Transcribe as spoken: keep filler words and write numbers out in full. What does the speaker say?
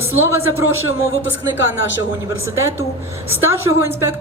Слова запрошуємо випускника нашого університету, старшого інспектора.